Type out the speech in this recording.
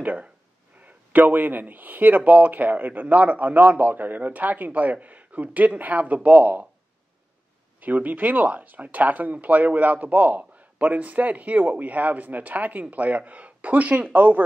Go in and hit a ball carrier, not a non-ball carrier, an attacking player who didn't have the ball, he would be penalized, right? Tackling a player without the ball. But instead, here what we have is an attacking player pushing over.